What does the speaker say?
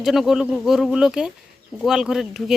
জন্য গরুগুলোকে গোয়াল ঘরে ঢুকে।